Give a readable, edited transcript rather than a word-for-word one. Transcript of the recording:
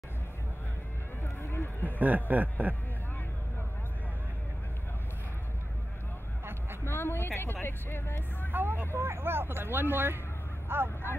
Mom, will you take a picture of us? Oh, of course. Well, hold on, one more. Oh, I'm